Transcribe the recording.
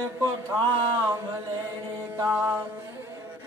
को थाम लेने का।